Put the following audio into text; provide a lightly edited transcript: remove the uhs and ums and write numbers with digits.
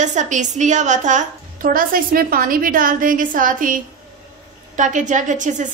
सा पीस लिया हुआ था, थोड़ा सा इसमें पानी भी डाल देंगे साथ ही, ताकि जग अच्छे से।